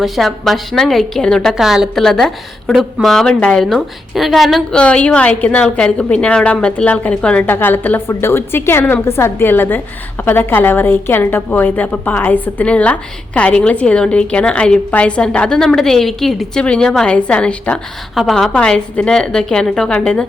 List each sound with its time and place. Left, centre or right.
0.0 s a woman's voice: centre
1.5 s a woman's voice: centre
2.0 s a woman's voice: centre
3.2 s a woman's voice: centre
3.7 s a woman's voice: centre
4.7 s a woman's voice: centre
7.4 s a woman's voice: left; by 16.5 s centre
16.6 s a woman's voice: centre
18.1 s a woman's voice: centre
18.5 s a woman's voice: centre